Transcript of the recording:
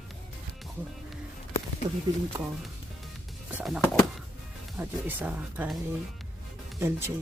Ako, ito bibilhin ko sa anak ko. At yung isa kay LJ.